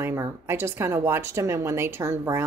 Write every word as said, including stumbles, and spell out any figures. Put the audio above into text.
Timer. I just kind of watched them, and when they turned brown,